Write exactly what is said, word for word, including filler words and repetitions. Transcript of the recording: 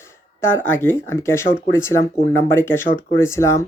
তার আগে আমি ক্যাশ আউট করেছিলাম, কোন নাম্বারে ক্যাশ আউট করেছিলাম।